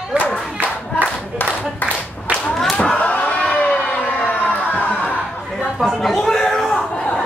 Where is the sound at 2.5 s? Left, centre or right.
Centre.